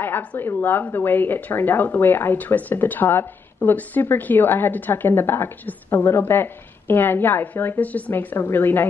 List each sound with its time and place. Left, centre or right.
0.0 s a woman's voice: left